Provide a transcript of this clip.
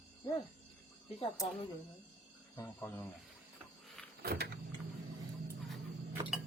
เนี่ยที่จับกองอยู่ไหน ต้องเขายังไง